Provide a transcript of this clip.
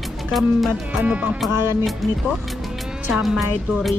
Ano bang pangalan nito? Chamaedorea.